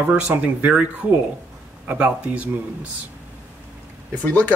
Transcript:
Something very cool about these moons. If we look